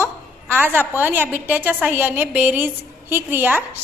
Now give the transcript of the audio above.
आज आपण या बिट्ट्याच्या साह्याने बेरीज ही क्रिया.